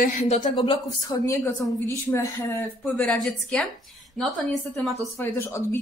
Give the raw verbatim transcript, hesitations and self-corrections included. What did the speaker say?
Do tego bloku wschodniego, co mówiliśmy, wpływy radzieckie, no to niestety ma to swoje też odbicie.